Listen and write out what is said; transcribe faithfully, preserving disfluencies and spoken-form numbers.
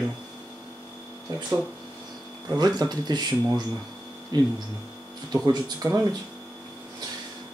Так что прожить на три тысячи можно и нужно. Если кто хочет сэкономить.